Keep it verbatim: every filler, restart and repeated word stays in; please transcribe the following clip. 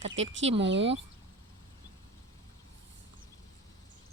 กระติดขี้หมู